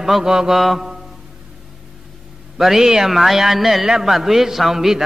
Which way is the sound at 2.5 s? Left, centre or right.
Centre.